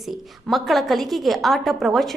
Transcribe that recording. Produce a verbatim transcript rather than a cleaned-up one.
ಮಕ್ಕಳ ಕಲಿಕೆಗೆ ಆಟ, ಪ್ರವಚನ.